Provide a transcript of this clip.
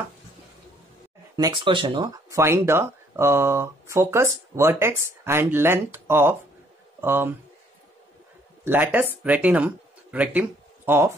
Next question, find the focus, vertex and length of latus rectum of.